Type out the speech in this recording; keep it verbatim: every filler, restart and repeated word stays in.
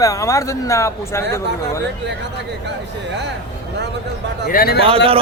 আমার যদি না পোষায় আমি দেবো কিভাবে বলেন? এরা নেবে। বাটার।